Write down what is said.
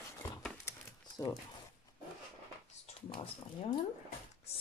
So, das tun wir erstmal hier hin.